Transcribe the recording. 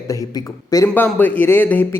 ദഹിപ്പിക്കും. പെരുമ്പാമ്പ് ഇരയെ ദഹിപ്പിക്കും.